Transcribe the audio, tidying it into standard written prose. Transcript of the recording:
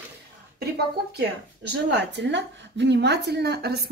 При покупке желательно внимательно рассмотреть.